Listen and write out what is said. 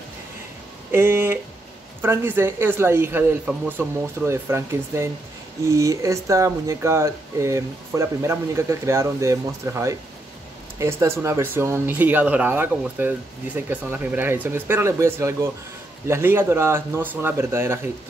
Frankenstein es la hija del famoso monstruo de Frankenstein. Y esta muñeca fue la primera muñeca que crearon de Monster High. Esta es una versión Liga Dorada, como ustedes dicen que son las primeras ediciones. Pero les voy a decir algo, las Ligas Doradas no son las verdaderas.